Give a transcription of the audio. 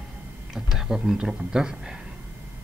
التحقق من طرق الدفع.